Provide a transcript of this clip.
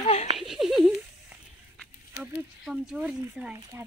अभी कमजोर ଜିନିଷ है।